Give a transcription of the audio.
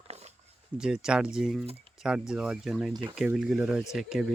যে চার্জ দেওয়ার জন্য যে কেবিলগুলো রয়েছে, কেবিল।